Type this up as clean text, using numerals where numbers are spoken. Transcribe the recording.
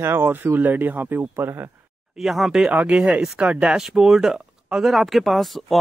है और fuel lead यहाँ पे ऊपर है। यहाँ पे आगे है इसका डैशबोर्ड। अगर आपके पास